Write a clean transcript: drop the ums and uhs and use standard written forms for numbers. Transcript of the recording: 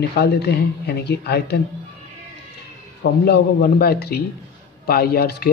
निकाल देते हैं, यानी कि आयतन। फॉर्मूला होगा 1/3 पाई are square.